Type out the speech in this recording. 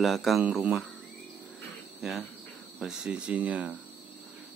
Belakang rumah ya posisinya.